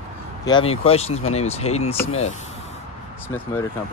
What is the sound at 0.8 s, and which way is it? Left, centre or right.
Speech, centre.